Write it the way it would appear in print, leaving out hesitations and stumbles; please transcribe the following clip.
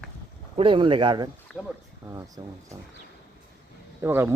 कुठे म्हणले गार्डन? हां, समोर समोर. हे बघा.